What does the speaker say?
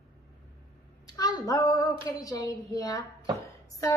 Hello, KattiJane here. So